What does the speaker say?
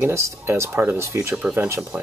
As part of his future prevention plan.